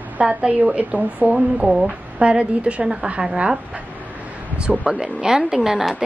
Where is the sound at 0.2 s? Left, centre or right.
Right.